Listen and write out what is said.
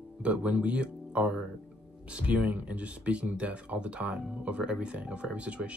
But when we are spewing and just speaking death all the time over everything, over every situation,